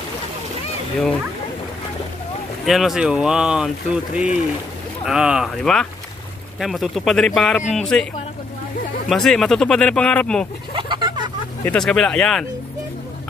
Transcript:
Yung. Yan, Masi. 1, 2, 3. Ah, di ba? Yan, matutupad na rin pangarap mo, Masi. Masi, matutupad na rin pangarap mo. Dito sa kabila, yan.